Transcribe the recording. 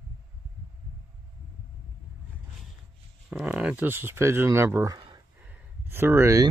All right, this is pigeon number 3.